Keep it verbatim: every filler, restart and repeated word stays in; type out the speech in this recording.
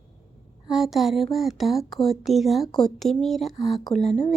ఆ తర్వాత కొద్దిగా కొత్తిమీర ఆకులను.